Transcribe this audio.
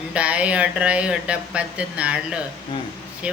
214.